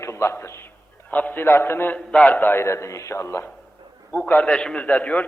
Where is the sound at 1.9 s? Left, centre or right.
Centre.